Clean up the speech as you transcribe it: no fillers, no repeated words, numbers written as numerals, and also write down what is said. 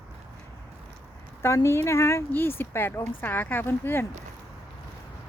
ตอนนี้นะคะ 28 องศาค่ะเพื่อนๆ